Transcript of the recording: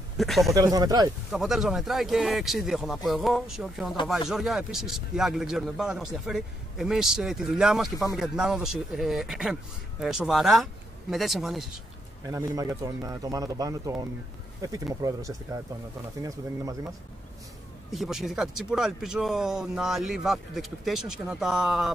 Το αποτέλεσμα μετράει. Το αποτέλεσμα μετράει και ξύδι έχω να πω εγώ σε όποιον τραβάει ζόρια. Επίσης, οι Άγγλοι δεν ξέρουν μπάλα, δεν μας ενδιαφέρει. Εμείς τη δουλειά μας και πάμε για την άνοδο σοβαρά με τέτοιες εμφανίσεις. Ένα μήνυμα για τον Μάνο τον Πάνο, τον επίτιμο πρόεδρο ουσιαστικά των Athenians που δεν είναι μαζί μας. Είχε υποσχεθεί κάτι τσίπουρα, ελπίζω να live up to the expectations και να τα